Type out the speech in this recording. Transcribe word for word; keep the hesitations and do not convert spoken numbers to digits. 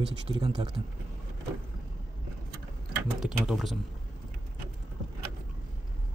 Эти четыре контакта. Вот таким вот образом.